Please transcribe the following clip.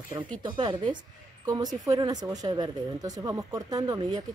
Tronquitos verdes, como si fuera una cebolla de verdeo. Entonces vamos cortando a medida que